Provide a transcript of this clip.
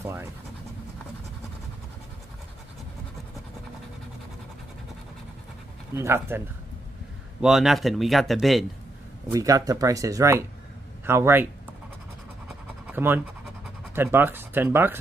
Fly. Nothing. Well, nothing. We got the bid. We got the prices right. How right? Come on. $10. $10.